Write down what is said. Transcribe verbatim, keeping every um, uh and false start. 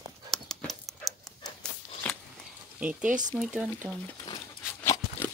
It is muy tonton.